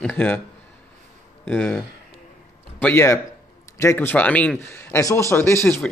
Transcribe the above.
Yeah. Yeah. But yeah, Jacob's Flight. I mean, it's also, this is